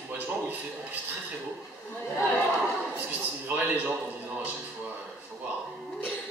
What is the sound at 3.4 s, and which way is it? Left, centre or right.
Speech, right.